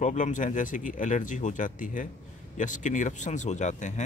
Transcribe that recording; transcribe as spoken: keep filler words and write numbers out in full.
Problems हैं जैसे कि एलर्जी हो जाती है या स्किन इरप्शंस हो जाते हैं।